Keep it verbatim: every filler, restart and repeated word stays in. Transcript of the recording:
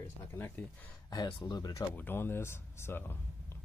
It's not connected. I had a little bit of trouble doing this, so.